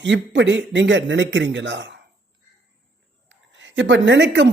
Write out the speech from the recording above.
இப்படி நீங்க நினைக்கிறீங்களா? இப்ப நினைக்கும்.